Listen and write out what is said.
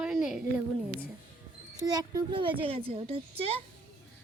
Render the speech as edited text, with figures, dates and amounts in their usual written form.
লেবু নিয়েছে, শুধু এক টুকরো বেঁচে গেছে, ওটা হচ্ছে।